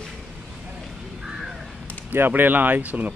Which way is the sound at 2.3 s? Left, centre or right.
Right.